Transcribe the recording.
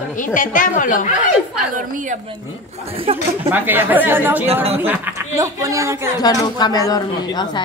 Intentémoslo. A dormir aprendí. Va que ya se siente chido. Nos ponían a que Yo nunca me dormí, o sea,